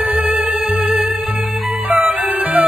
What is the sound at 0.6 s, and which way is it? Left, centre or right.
Music, centre.